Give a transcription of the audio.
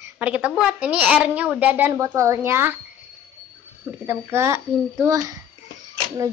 Mari kita buat. Ini airnya udah dan botolnya. Mari kita buka pintu.